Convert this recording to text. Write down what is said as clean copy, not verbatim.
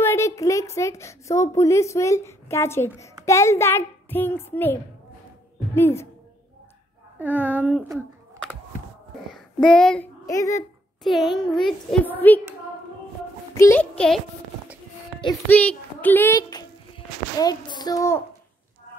Anybody clicks it, so police will catch it. Tell that thing's name, please. There is a thing which if we click it, so.